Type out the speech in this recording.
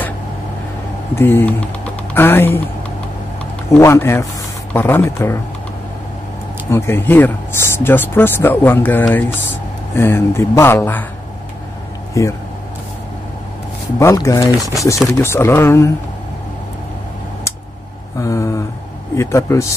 The I1F parameter. Okay, here, just press that one, guys, and the ball here. The ball, guys, is a serious alarm. It appears.